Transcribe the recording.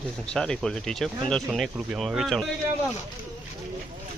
સારી ક્વોલિટી છે, 1501 રૂપિયામાં વેચાણ.